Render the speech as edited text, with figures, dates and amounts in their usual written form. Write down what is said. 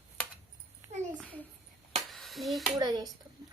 నీ కూడా చేస్తున్నా.